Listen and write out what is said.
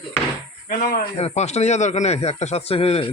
হ্যাঁ, পাঁচটা নিয়ে যাওয়ার দরকার নেই, একটা 700।